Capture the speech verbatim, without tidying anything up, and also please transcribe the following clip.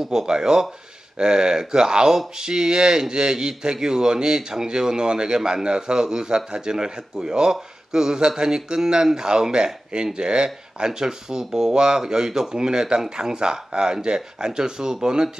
후보가요. 에, 그 아홉 시에 이제 이태규 의원이 장제원 의원에게 만나서 의사타진을 했고요. 그 의사타진이 끝난 다음에 이제 안철수 후보와 여의도 국민의당 당사, 아, 이제 안철수 후보는